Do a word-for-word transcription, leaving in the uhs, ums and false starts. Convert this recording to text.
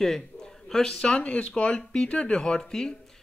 Okay, her son is called Peter Doherty.